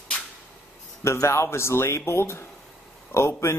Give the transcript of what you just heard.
The valve is labeled open.